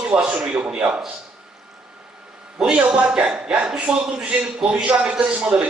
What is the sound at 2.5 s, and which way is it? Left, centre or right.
A man's voice, right.